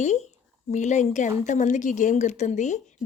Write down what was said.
మీలో ఇంకా ఎంతమందికి ఈ గేమ్ గుర్తుంది?